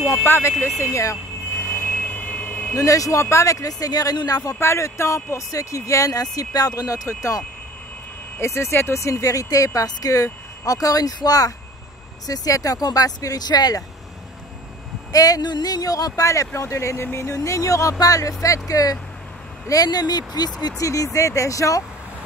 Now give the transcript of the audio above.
Jouons pas avec le Seigneur. Nous ne jouons pas avec le Seigneur et nous n'avons pas le temps pour ceux qui viennent ainsi perdre notre temps. Et ceci est aussi une vérité parce que, encore une fois, ceci est un combat spirituel. Et nous n'ignorons pas les plans de l'ennemi. Nous n'ignorons pas le fait que l'ennemi puisse utiliser des gens.